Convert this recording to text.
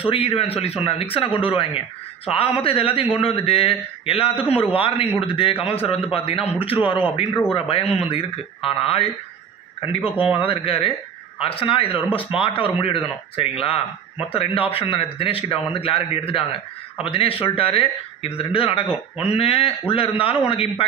சொருகிடுவேன்னு சொல்லி சொன்ன நிக்சனை கொண்டு வருவாங்க. ஸோ ஆக மொத்தம் இது எல்லாத்தையும் கொண்டு வந்துட்டு எல்லாத்துக்கும் ஒரு வார்னிங் கொடுத்துட்டு கமல் சார் வந்து பார்த்தீங்கன்னா முடிச்சிருவாரோ அப்படின்ற ஒரு பயமும் வந்து இருக்குது. ஆனால் கண்டிப்பாக கோவம் தான் இருக்கார். அர்ச்சனா இதில் ரொம்ப ஸ்மார்ட்டாக ஒரு முடிவு எடுக்கணும், சரிங்களா? மொத்தம் 2 ஆப்ஷன் தான். நேற்று தினேஷ் கிட்ட அவங்க வந்து கிளாரிட்டி எடுத்துட்டாங்க. அப்போ தினேஷ் சொல்லிட்டாரு, இது 2 தான் நடக்கும். ஒன்று, உள்ளே இருந்தாலும் உனக்கு இம்பாக்ட்.